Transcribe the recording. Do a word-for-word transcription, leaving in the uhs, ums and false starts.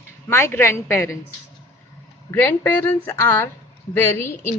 My grandparents. Grandparents are very.